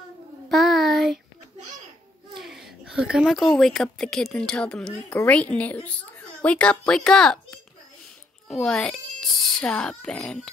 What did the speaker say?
Bye. Look, I'm gonna go wake up the kids and tell them great news. Wake up, wake up! What's happened?